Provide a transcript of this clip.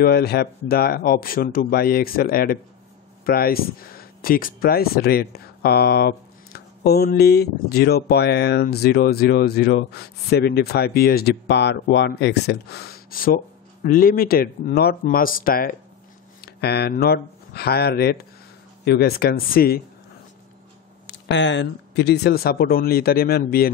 Will have the option to buy AXL at a price, fixed price rate of only 0.00075 USD per one XL. So limited, not much time and not higher rate, you guys can see. And presale support only Ethereum and BNB.